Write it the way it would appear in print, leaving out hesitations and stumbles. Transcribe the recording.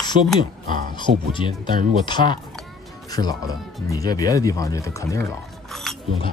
说不定啊后补金，但是如果它是老的，你这别的地方这它肯定是老的，不用看。